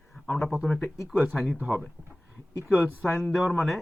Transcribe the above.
আমরা প্রথমে একটা ইকুয়াল সাইন দিতে হবে। ইকুয়াল সাইন দেওয়ার মানে